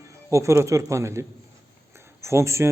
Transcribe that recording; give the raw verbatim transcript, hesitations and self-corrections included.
Operatör paneli, fonksiyon.